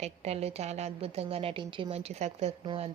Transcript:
యాక్టర్లు చాలా అద్భుతంగా నటించి మంచి సక్సెస్ను.